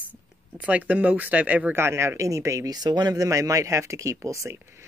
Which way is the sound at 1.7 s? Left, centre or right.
Right.